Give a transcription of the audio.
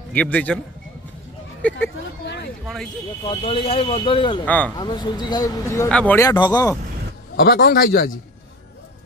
Gift ଦେଇଛ ନା? କଣ ହେଇଛି? କଦଳୀ ଖାଇ ବଦଳି ଗଲେ। ଆମେ ସୁଜି ଖାଇ ବୁଝିଗଲୁ। ବଢିଆ ଢଗ। ଅବା, କଣ ଖାଇଛ ଆଜି?